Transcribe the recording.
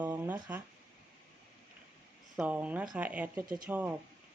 2นะคะ 2นะคะ แอดก็จะชอบ